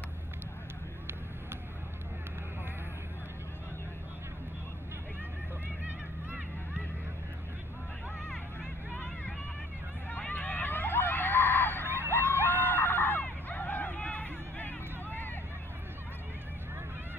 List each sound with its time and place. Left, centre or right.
8.9 s vehicle: left
10.1 s hubbub: centre
12.1 s screaming: left